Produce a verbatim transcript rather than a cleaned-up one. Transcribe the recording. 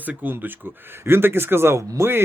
Секундочку. Він таки сказав: ми.